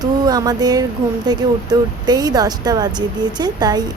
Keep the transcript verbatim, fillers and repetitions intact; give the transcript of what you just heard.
তো আমাদের ঘুম থেকে উঠতে উঠতেই দশটা বাজিয়ে দিয়েছে, তাই।